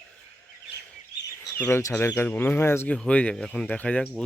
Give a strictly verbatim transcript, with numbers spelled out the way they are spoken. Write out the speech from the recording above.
Total ছাদের কাজ মনে হয় আজকে হয়ে যাবে, এখন দেখা যাক।